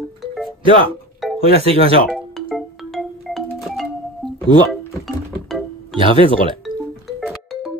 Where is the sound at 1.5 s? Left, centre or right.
Right.